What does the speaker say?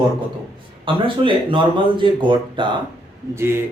গড় কত? আমরা আসলে নর্মাল যে গড়টা, যে